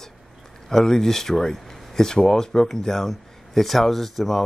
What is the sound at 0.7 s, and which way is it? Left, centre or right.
Speech, centre.